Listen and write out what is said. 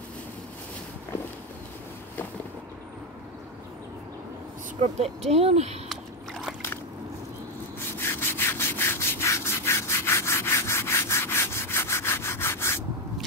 Scrub that down.